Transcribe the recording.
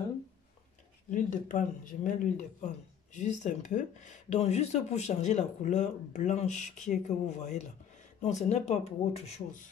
L'huile de palme, je mets l'huile de palme juste un peu. Donc juste pour changer la couleur blanche qui est que vous voyez là. Donc ce n'est pas pour autre chose.